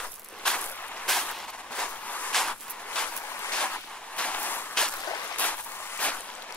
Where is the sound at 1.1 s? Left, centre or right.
Centre.